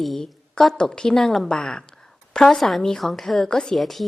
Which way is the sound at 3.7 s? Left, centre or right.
Centre.